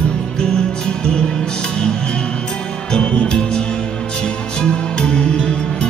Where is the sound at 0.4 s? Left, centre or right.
Left.